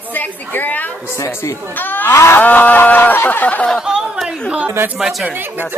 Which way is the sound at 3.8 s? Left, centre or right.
Centre.